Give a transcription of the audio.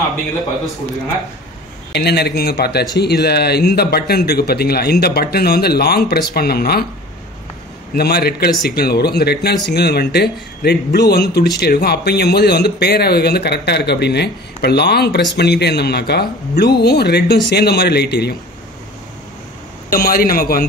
அப்படிங்கிறத பர்பஸ் கொடுத்துருக்காங்க. என்னென்ன இருக்குங்க பார்த்தாச்சு. இதில் இந்த பட்டன் இருக்குது பார்த்தீங்களா, இந்த பட்டன் வந்து லாங் ப்ரெஸ் பண்ணோம்னா இந்த மாதிரி red colour signal வரும். இந்த red colour signal வந்துட்டு ரெட் ப்ளூ வந்து துடிச்சிட்டே இருக்கும். அப்படிங்கும் போது இது வந்து பேரை வந்து கரெக்டாக இருக்குது அப்படின்னு. இப்போ லாங் ப்ரெஸ் பண்ணிக்கிட்டே இருந்தோம்னாக்கா ப்ளூவும் ரெட்டும் சேர்ந்த மாதிரி லைட் எரியும். இந்த மாதிரி நமக்கு வந்து.